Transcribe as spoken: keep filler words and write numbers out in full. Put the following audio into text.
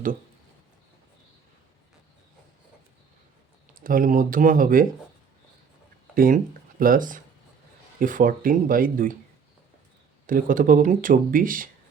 তাহলে মধ্যমা হবে ten plus A fourteen by দুই, তাহলে কত পাবো আমি? চব্বিশ।